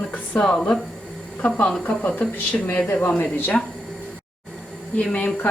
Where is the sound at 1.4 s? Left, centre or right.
Left.